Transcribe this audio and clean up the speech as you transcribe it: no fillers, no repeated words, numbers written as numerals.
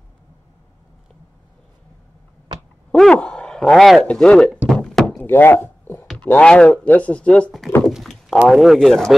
Whew. All right, I did it. Got now this is just, oh, I need to get a big.